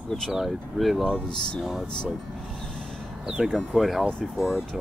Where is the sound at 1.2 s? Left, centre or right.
Centre.